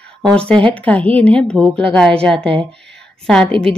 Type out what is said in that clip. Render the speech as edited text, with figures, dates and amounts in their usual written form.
और शहद का ही इन्हें भोग लगाया जाता है। साथ ही।